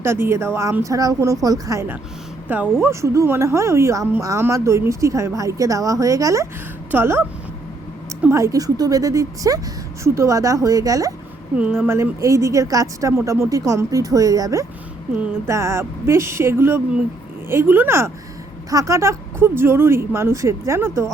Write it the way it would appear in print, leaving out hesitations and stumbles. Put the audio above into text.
দিয়ে দাও, আম ছাড়াও কোনো ফল খায় না। তা ও শুধু মনে হয় ওই আম আর দই মিষ্টি খাবে। ভাইকে দেওয়া হয়ে গেলে চলো, ভাইকে সুতো বেঁধে দিচ্ছে। সুতো বাঁধা হয়ে গেলে মানে এই দিকের কাজটা মোটামুটি কমপ্লিট হয়ে যাবে। তা বেশ, এগুলো না থাকাটা খুব জরুরি মানুষের, জানো তো।